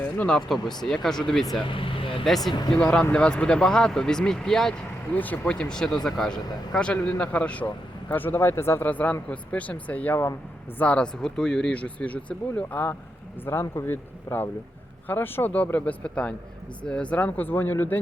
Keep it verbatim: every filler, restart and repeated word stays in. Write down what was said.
Ну, на автобусі. Я кажу: "Дивіться, е, десять кілограм для вас буде багато, візьміть п'ять, лучше потім ще дозакажете". Каже людина: "Хорошо". Кажу: "Давайте завтра зранку спишемося, я вам зараз готую, ріжу свіжу цибулю, а зранку відправлю". "Хорошо, добре, без питань". З- е, Зранку дзвоню людині.